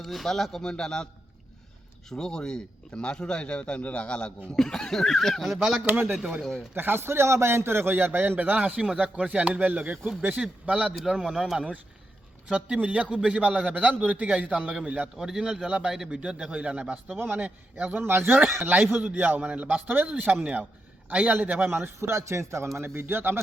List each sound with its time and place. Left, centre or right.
0.0 s a man's voice: centre
2.0 s a man's voice: centre
5.8 s a man's voice: right
10.4 s a man's voice: centre
12.6 s a man's voice: right
15.1 s a man's voice: centre
17.2 s a man's voice: right
21.7 s speech: right